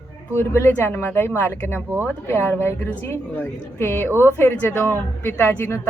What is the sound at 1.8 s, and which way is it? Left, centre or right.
Speech, right.